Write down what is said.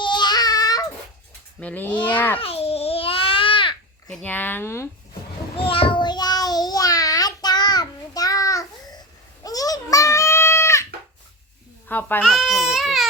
แม่เรียบ เฮ็ดหยัง เฮาไปฮอดพุ่นเลย.